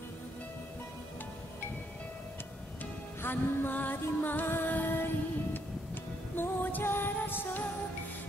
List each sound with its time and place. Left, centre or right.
3.2 s music: left